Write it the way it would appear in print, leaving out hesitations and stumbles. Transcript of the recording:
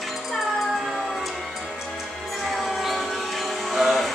No.